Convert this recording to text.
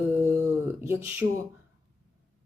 Якщо